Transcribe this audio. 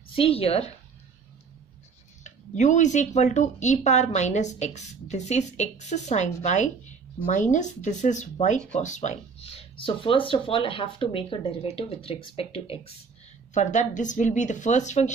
See here, u is equal to e power minus x. This is x sin y minus this is y cos y. So first of all, I have to make a derivative with respect to x. For that, this will be the first function.